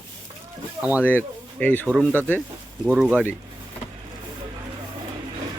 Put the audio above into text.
আমাদের এই শোরুমটাতে গরুর গাড়ি।